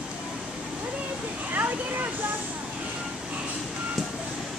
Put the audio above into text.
What is it? Alligator or crocodile?